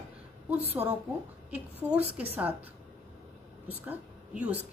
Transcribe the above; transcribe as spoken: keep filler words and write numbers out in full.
उन स्वरों को एक फोर्स के साथ उसका यूज़।